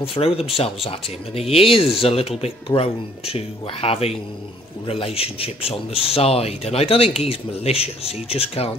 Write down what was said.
Throw themselves at him, and he is a little bit prone to having relationships on the side, and I don't think he's malicious, he just can't